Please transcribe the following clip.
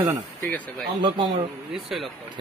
জানো? ঠিক আছে, বাই। লগ পাম আৰু। নিশ্চয় লগ পাম।